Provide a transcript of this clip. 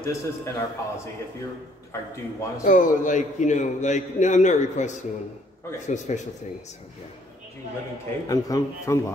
This is in our policy. If you're, do you want to? Oh, like, you know, like, no, I'm not requesting one. Okay. Some special things. So, yeah. Do you live in Cape? I'm from